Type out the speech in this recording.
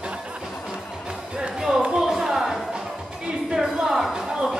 Let's go, full time. Eastern Bloc.